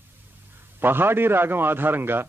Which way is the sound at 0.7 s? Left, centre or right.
Right.